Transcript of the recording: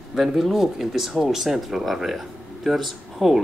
When we look in this whole central area, there's hole.